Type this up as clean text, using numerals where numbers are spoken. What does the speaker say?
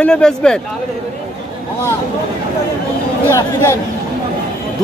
হলে বেচবেন?